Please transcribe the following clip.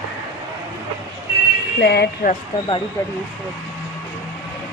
Flat রাস্তা, বাড়ি টাড়ি এসব।